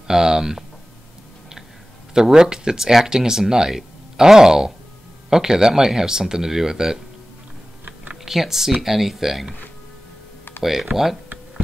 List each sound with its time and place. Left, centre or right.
0.1 s speech: centre
2.1 s speech: centre
8.3 s speech: centre
10.6 s speech: centre